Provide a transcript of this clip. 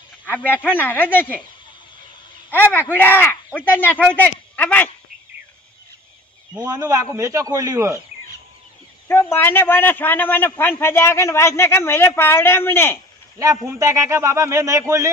આ બેઠો નારે જ છે. એ વાઘુડા, ઉતર, નાઠો ઉતર. આ બસ. હું આનું વાકું મેં ચો ખોલ્યું હોય? તો બાને બાને સોને બાને ફોન ફજાયા કે વાસ ને કે મેલે પાવડે અમને. લે ફૂમતા કાકા, બાબા, મેં નહીં ખોલ્યું.